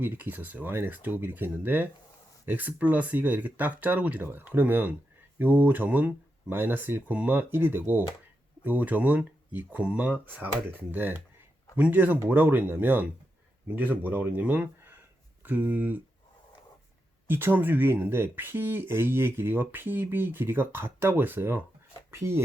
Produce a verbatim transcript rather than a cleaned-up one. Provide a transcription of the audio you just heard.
이렇게 있었어요. y는 x제곱이 이렇게 있는데 x 플러스 이가 이렇게 딱 자르고 지나가요. 그러면 요 점은 마이너스 일, 일이 되고 요 점은 이, 사가 될 텐데 문제에서 뭐라고 그랬냐면 문제에서 뭐라고 그랬냐면 그 이차 함수 위에 있는데 피에이의 길이와 PB 길이가 같다고 했어요.